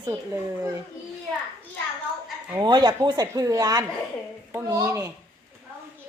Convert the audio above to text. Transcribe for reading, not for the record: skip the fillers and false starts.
สุดเลย โอ้ยอย่าพูดใส่เพื่อน พวกนี้นี่